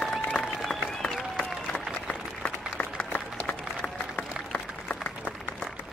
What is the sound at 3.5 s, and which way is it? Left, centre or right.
Applause, centre.